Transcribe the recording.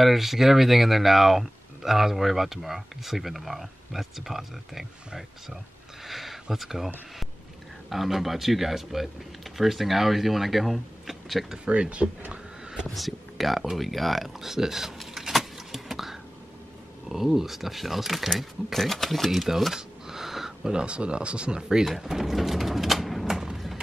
Better just get everything in there now. I don't have to worry about tomorrow. I can sleep in tomorrow. That's the positive thing, right? So let's go. I don't know about you guys, but first thing I always do when I get home, check the fridge. Let's see what we got. What do we got? What's this? Oh, stuffed shells. Okay, okay. We can eat those. What else? What else? What's in the freezer?